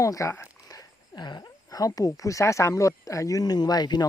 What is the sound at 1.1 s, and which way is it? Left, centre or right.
Speech, left.